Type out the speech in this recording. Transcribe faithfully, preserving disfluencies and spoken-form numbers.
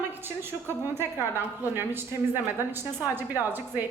İçin şu kabımı tekrardan kullanıyorum hiç temizlemeden. İçine sadece birazcık zeytin.